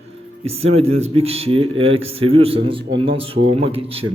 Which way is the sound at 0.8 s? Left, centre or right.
Right.